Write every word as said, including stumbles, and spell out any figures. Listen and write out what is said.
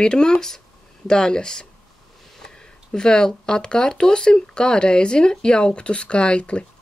Pirmās daļas. Vēl atkārtosim, kā reizina jauktu skaitli.